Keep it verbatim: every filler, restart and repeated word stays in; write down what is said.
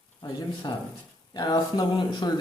Hacim sabit. Yani aslında bunu şöyle